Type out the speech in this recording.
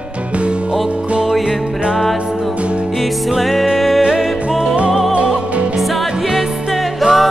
Oko je prazno i slepo, sad jeste.